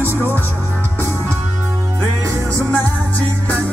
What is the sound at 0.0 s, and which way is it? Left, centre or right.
Music, right.